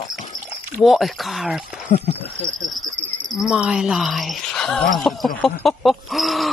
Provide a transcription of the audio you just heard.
What a carp. My life.